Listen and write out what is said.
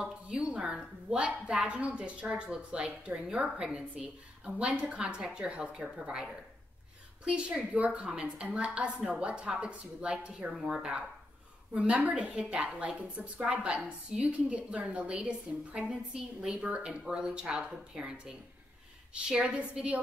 Help you learn what vaginal discharge looks like during your pregnancy and when to contact your healthcare provider. Please share your comments and let us know what topics you would like to hear more about. Remember to hit that like and subscribe button so you can learn the latest in pregnancy, labor, and early childhood parenting. Share this video.